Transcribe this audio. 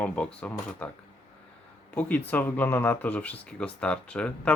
Box, o może tak. Póki co wygląda na to, że wszystkiego starczy. Tam